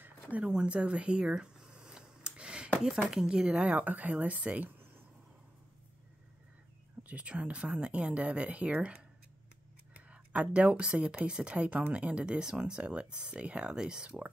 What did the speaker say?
Little ones over here. If I can get it out. Okay, let's see. I'm just trying to find the end of it here. I don't see a piece of tape on the end of this one, so let's see how this works.